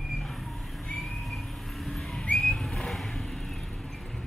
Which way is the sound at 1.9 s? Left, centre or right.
Centre.